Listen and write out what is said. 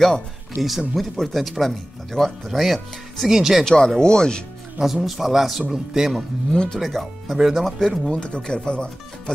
Legal? Porque isso é muito importante para mim, tá joinha? Seguinte, gente, olha, hoje nós vamos falar sobre um tema muito legal. Na verdade, é uma pergunta que eu quero fazer.